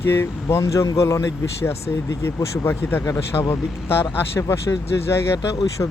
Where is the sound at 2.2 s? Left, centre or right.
Left.